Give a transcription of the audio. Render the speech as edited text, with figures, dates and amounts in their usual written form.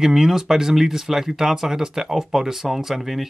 Minus bei diesem Lied ist vielleicht die Tatsache, dass der Aufbau des Songs ein wenig